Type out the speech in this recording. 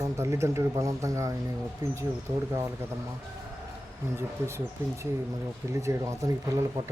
తల్లిదండ్రులు బలవంతంగా ఆయన్ని ఒప్పించి, ఒక తోడు కావాలి కదమ్మా అని చెప్పేసి ఒప్పించి మరి పెళ్లి చేయడం, అతనికి పిల్లలు.